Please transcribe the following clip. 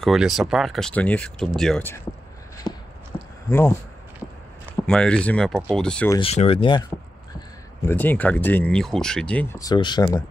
Лесопарка, что нефиг тут делать. Ну, мое резюме по поводу сегодняшнего дня. Да день как день, не худший день совершенно.